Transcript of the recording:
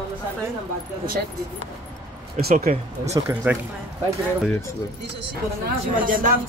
It's okay. It's okay. Thank you. Thank you very much. Yes.